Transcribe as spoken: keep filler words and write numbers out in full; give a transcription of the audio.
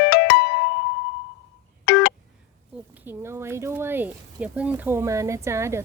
ปลูกขิงเอาไว้ด้วย อย่าเพิ่งโทรมานะจ๊ะเดี๋ยว